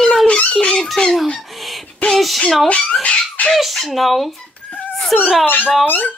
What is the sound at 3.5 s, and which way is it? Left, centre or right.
Speech, centre.